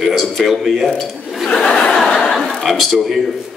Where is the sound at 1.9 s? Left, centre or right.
Centre.